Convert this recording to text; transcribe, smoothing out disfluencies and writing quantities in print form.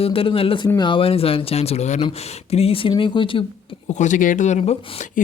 എന്തായാലും നല്ല സിനിമ ആവാനേ ചാൻസുള്ളൂ. കാരണം പിന്നെ ഈ സിനിമയെക്കുറിച്ച് കുറച്ച് കേട്ടത് പറയുമ്പോൾ ഈ.